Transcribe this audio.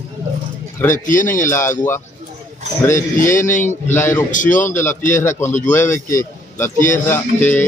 Retienen el agua, retienen la erupción de la tierra cuando llueve, que la tierra, que